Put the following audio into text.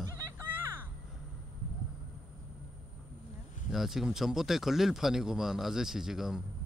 야, 지금 전봇대 걸릴 판이구만 아저씨 지금.